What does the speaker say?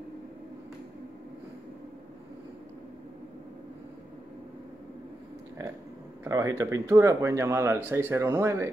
Trabajito de pintura, pueden llamar al 609.